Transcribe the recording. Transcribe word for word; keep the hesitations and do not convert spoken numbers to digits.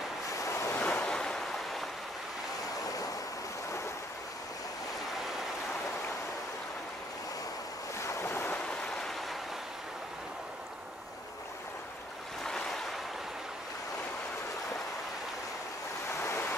(no speech)